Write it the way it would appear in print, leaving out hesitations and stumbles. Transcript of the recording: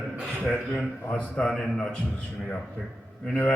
İşte dün hastanenin açılışını yaptık. Üniversite.